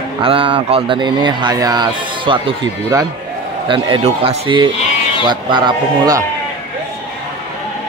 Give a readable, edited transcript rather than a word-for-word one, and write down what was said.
Karena konten ini hanya suatu hiburan dan edukasi buat para pemula.